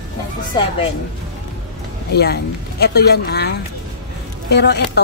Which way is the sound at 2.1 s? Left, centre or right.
Left.